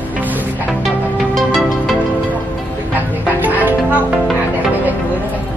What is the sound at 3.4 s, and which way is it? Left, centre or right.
Music, right.